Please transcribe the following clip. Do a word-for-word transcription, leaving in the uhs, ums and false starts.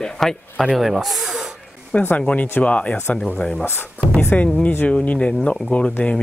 はい、ありがとうございます。皆さんこんにちは、やっさんでございます。にせんにじゅうにねんのゴールデンウィ